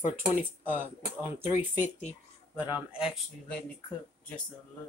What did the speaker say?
For 20 on 350, but I'm actually letting it cook just a little.